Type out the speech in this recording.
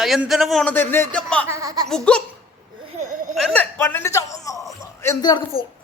എന്തിനാ ഫോണ് തരുന്നേ? മുഖം എന്നെ പണ്ണിന്റെ എന്തിനാ ഫോൺ?